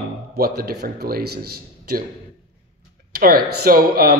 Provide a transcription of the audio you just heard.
what the different glazes do. All right, so